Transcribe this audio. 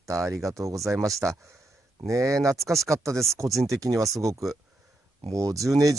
た。ありがとうございました。ねえ、懐かしかったです。個人的にはすごく。もう10年以上。